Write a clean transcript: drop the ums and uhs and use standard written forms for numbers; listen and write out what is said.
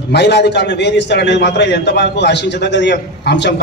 మహిళాధికారులను వేధిస్తాడనేది మాత్రం ఇది ఎంతవరకు హర్షించదగ్గ అంశం.